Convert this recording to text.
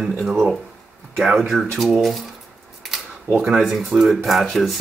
And the little gouger tool, vulcanizing fluid patches.